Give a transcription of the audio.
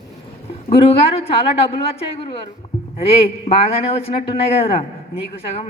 గురువుగారు, చాలా డబ్బులు వచ్చాయి గురుగారు. అరే, బాగానే వచ్చినట్టున్నాయి కదరా, నీకు సగం.